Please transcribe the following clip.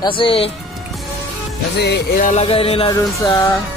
Kasi ilalagay nila dun sa